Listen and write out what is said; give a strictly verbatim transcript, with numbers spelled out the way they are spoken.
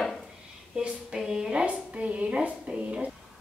Espera, espera, espera.